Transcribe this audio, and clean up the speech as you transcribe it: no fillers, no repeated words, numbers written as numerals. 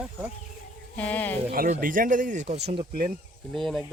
হ্যাঁ। আলুর ডিজাইনটা দেখেছিস কত সুন্দর প্লেন। প্লেন একদম।